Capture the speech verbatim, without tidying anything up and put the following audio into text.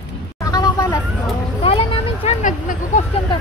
Akala ko ba alas dos? Kala namin, Charm, nag nagko-costume ka.